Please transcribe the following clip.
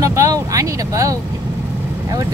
A boat. I need a boat. That would be.